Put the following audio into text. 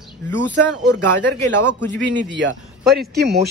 लूसन और गाजर के अलावा कुछ भी नहीं दिया, पर इसकी।